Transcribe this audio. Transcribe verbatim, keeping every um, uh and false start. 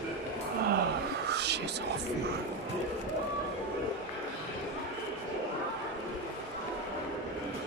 Oh, shit off, man.